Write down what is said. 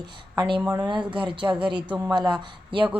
आणि म्हणूनच घरच्या घरी तुम्हाला या.